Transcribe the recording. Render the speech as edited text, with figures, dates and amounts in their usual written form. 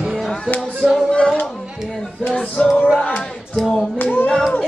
It felt so wrong, it felt so right. Don't mean I'm